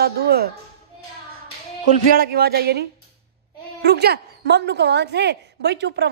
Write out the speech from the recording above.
दादू कुल्फी वाला की आवाज आई है नहीं, रुक जा मम नु कहां से भाई चुप रह।